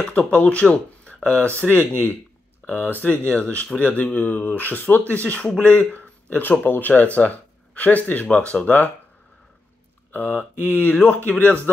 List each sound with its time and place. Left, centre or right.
0.0 s speech: centre
10.1 s speech: left